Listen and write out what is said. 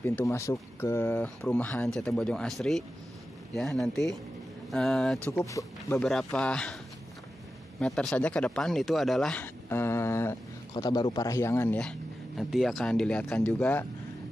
Pintu masuk ke perumahan CT Bojong Asri ya. Nanti cukup beberapa meter saja ke depan itu adalah Kota Baru Parahyangan ya. Nanti akan dilihatkan juga.